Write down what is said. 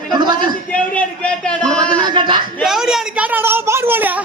உன்னை பார்த்து தேவடியான்னு கேட்டாடா. உன்னை பார்த்து என்ன கேட்டா? எப்படியான்னு கேட்டாடா பாடுவாளே.